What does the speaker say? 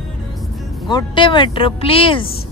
ଗୋଟେ metro please.